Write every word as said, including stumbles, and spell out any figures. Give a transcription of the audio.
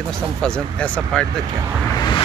Nós estamos fazendo essa parte daqui, ó.